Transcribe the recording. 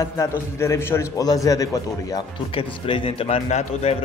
ნატოს ლიდერებს შორის ყველაზე ადეკვატურია. თურქეთის პრეზიდენტმა ნატო და.